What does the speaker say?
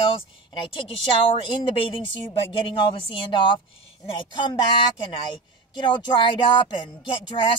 And I take a shower in the bathing suit, but getting all the sand off. And then I come back and I get all dried up and get dressed.